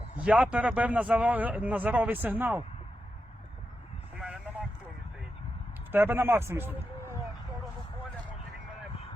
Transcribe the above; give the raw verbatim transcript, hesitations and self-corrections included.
Я перебив Назаро... Назаровий сигнал. У мене на максимумі стоїть. В тебе на максимумі. В сторону поля, може, він мене.